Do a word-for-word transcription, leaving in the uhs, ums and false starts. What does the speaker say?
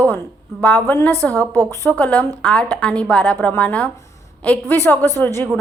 दोन बावन्नसह पोक्सो कलम आठ आणि बारा प्रमाणे एकवीस ऑगस्ट रोजी गुन्हा.